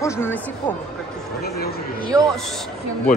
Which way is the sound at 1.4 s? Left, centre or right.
Left.